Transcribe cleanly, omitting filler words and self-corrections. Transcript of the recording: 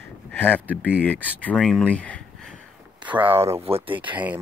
Have to be extremely proud of what they came